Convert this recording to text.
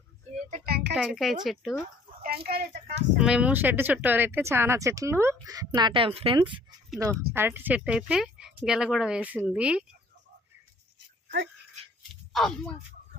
ఇదైతే టెంకాయ చెట్టు. మేము షెడ్ చుట్టూరైతే చాలా చెట్లు నాటాం ఫ్రెండ్స్. అరటి చెట్టు అయితే గెల కూడా వేసింది. అమ్మా.